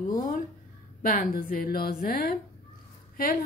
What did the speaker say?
به اندازه لازم. هل.